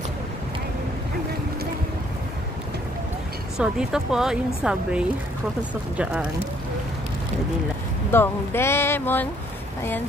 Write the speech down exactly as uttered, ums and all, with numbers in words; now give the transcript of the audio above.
So, dito po yung subway. Papasok dyan. Pwede lang. Dongdaemun. Ayan.